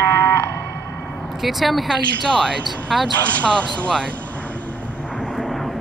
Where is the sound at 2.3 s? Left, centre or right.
Centre.